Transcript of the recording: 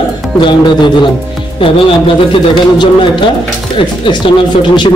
গ্রাউন্ডে দিয়ে দিলাম এবং আপনাদেরকে দেখানোর জন্য একটা এক্সটার্নাল।